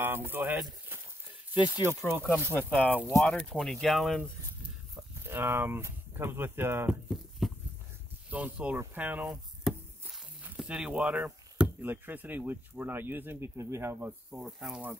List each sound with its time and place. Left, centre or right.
0.0 s speech: right
2.5 s speech: left; by 4.2 s centre
5.2 s speech: right
7.4 s a sound: centre
8.3 s speech: right
9.7 s a sound: centre
10.6 s speech: centre
11.8 s speech: right
13.9 s speech: right
14.4 s speech: centre